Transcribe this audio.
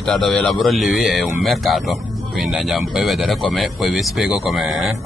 Dove lavoro lui è un mercato, quindi andiamo poi a vedere com'è, poi vi spiego com'è.